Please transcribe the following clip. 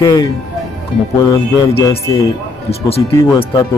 Ok, como puedes ver, ya este dispositivo está